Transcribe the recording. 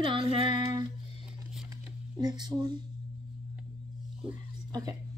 On her. Next one. Okay.